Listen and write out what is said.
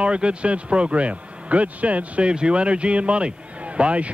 Our Good Sense program. Good Sense saves you energy and money. By